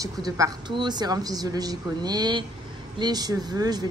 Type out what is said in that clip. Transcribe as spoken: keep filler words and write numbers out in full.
Petit coup de partout, sérum physiologique au nez, les cheveux, je vais.